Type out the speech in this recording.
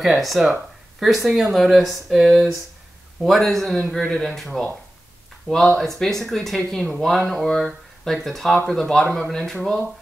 Okay, so first thing you'll notice is, what is an inverted interval? Well, it's basically taking one or like the top or the bottom of an interval.